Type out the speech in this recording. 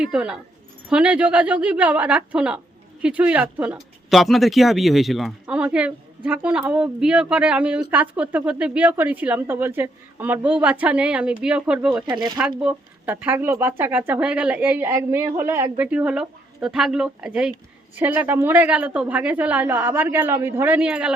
দিত না, ফোনে যোগাযোগই রাখতো না, কিছুই রাখতো না। তো আপনাদের কীভাবে বিয়ে হয়েছিল? আমাকে যখন ও বিয়ে করে, আমি ওই কাজ করতে করতে বিয়ে করেছিলাম, তো বলছে আমার বউ বাচ্চা নেই, আমি বিয়ে করবো, ওখানে থাকবো। তা থাকলো, বাচ্চা কাচ্চা হয়ে গেল, এই এক মেয়ে হলো, এক বেটি হলো, তো থাকলো। যেই ছেলেটা মরে গেল তো ভাগে চলে আসলো, আবার গেল, আমি ধরে নিয়ে গেল।